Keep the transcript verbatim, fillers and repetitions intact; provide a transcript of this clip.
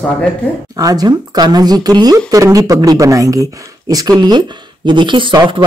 स्वागत है। आज हम कान्हा जी के लिए तिरंगी पगड़ी बनाएंगे। इसके लिए ये देखिए सॉफ्ट।